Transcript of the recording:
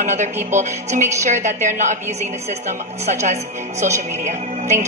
Other people to make sure that they're not abusing the system, such as social media. Thank you.